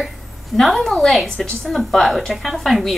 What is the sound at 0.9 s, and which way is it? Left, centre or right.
A woman's voice, centre.